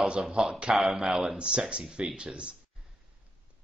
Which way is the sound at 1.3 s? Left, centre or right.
Centre.